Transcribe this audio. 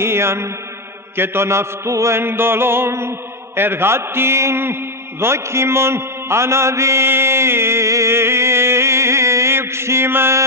Και των αυτού εντολών εργάτην δόκιμον αναδείξιμε.